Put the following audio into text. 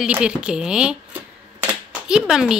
Perché i bambini.